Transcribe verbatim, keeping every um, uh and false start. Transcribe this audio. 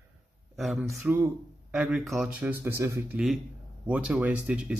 Um, through agriculture specifically, water wastage is